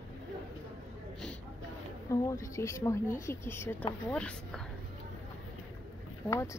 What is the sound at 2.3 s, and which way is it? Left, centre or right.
Speech, centre.